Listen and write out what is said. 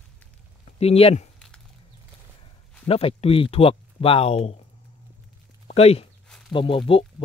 Tuy nhiên, nó phải tùy thuộc vào cây, vào mùa vụ.